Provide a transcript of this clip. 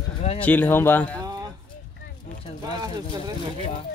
Chile, homba. Muchas gracias, doña Felipa.